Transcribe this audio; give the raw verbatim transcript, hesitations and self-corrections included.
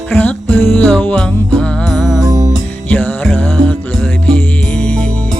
รักเพื่อหวังผ่าน อย่ารักเลยพี่